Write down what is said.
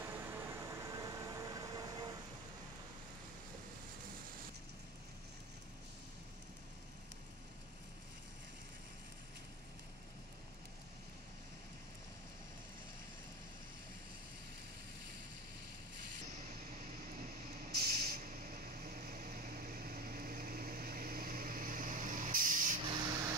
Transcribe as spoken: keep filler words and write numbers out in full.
(no speech)